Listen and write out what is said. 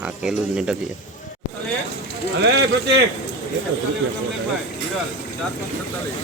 આ કેલું ની ઢગલી. અરે પ્રતીક.